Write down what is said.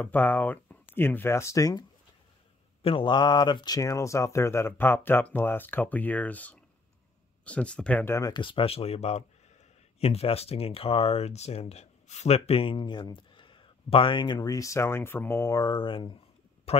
About investing. Been a lot of channels out there that have popped up in the last couple of years, since the pandemic especially, about investing in cards and flipping and buying and reselling for more and